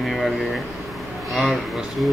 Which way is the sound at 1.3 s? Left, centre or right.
Centre.